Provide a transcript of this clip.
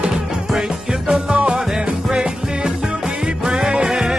Great is the Lord and greatly to be praised.